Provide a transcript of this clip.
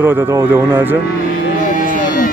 Атат ау деп унажы.